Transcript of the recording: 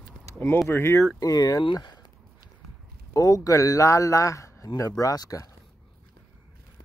I'm over here in Ogallala, Nebraska.